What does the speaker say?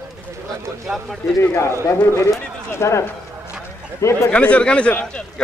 ಇದೀಗ ಬಹು ಶರತ್. Ganesh sir, Ganesh sir.